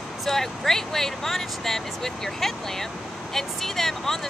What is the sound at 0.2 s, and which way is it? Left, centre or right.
Speech, centre.